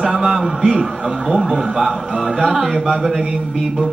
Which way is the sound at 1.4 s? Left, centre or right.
Centre.